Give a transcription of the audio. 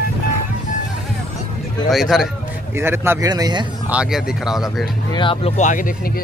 और इधर इतना भीड़ नहीं है, आगे दिख रहा होगा भीड़। भीड़ आप लोग को आगे देखने के।